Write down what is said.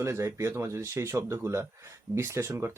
যায়, প্রিয়তমা যদি সেই শব্দগুলা বিশ্লেষণ করতে।